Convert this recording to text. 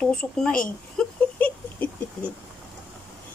Tusok na eh.